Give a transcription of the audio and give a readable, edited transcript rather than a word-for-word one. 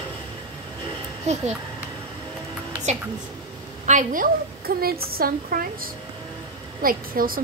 Seconds. I will commit some crimes, like kill some.